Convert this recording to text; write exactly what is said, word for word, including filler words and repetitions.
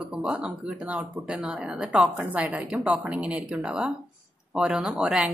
കൊടുക്കുമ്പോൾ നമുക്ക് കിട്ടുന്ന ഔട്ട്പുട്ട് എന്ന് പറയുന്നത് ടോക്കൺസ് ആയിട്ടായിരിക്കും. ടോക്കൺ ഇങ്ങനെയായിരിക്കും ഉണ്ടാവുക, ഓരോന്നും ഓരോ.